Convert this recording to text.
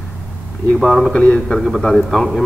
एक बार मैं क्लियर करके बता देता हूँ।